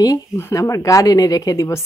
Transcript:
আমার গার্ডেনে রেখে দিব।